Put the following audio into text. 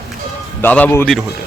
দাদা বৌদির হোটেল।